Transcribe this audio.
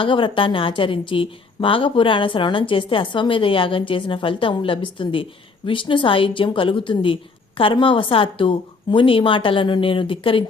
మాఘవ్రతాన్ని ఆచరించి మాఘపురాణ శ్రవణం చేస్తే అశ్వమేధ యాగం చేసిన ఫలితం లభిస్తుంది. విష్ణు సాయుధ్యం కలుగుతుంది. కర్మవశాత్తు ముని మాటలను నేను ధిక్కరించాను.